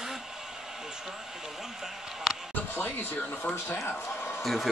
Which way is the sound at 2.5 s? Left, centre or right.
Left.